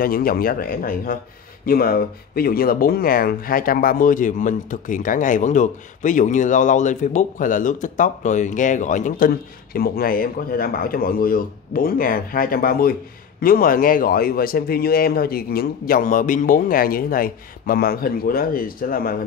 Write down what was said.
Cho những dòng giá rẻ này ha. Nhưng mà ví dụ như là 4.230 thì mình thực hiện cả ngày vẫn được. Ví dụ như lâu lâu lên Facebook hay là lướt TikTok rồi nghe gọi nhắn tin thì một ngày em có thể đảm bảo cho mọi người được 4.230. Nếu mà nghe gọi và xem phim như em thôi thì những dòng mà pin 4.000 như thế này mà màn hình của nó thì sẽ là màn hình.